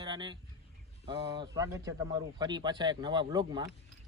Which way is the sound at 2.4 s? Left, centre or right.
Centre.